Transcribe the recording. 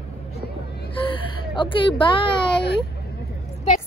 Okay, bye.